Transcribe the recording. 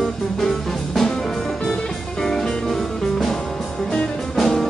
(no speech)